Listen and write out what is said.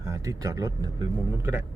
หาที่จอดรถเนี่ยไปมุมนู้นก็ได้